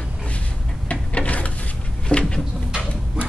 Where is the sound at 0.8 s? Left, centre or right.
Left.